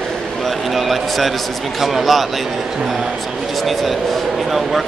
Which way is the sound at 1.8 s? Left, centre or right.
Centre.